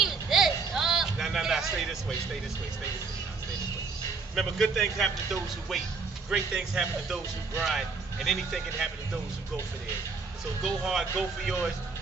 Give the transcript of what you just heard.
This, dog. Nah, stay this way, stay this way, stay this way, nah, stay this way. Remember, good things happen to those who wait. Great things happen to those who grind, and anything can happen to those who go for theirs. So go hard, go for yours.